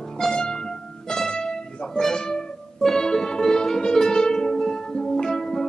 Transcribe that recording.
Des arpèges.